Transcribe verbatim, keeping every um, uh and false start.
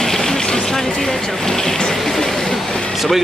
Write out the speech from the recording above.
Just trying to do their job. So we're